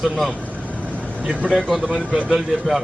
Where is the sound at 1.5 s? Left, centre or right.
Centre.